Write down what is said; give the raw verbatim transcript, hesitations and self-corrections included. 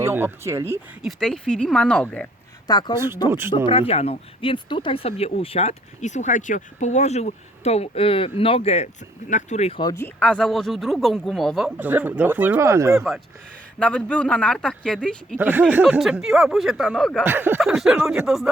Ją obcięli i w tej chwili ma nogę. Taką do, Sztuczną. Doprawianą. Więc tutaj sobie usiadł i słuchajcie, położył tą y, nogę, na której chodzi, a założył drugą gumową, żeby Do, do móc iść pływania. popływać. Nawet był na nartach kiedyś i kiedyś odczepiła mu się ta noga, także ludzie doznali.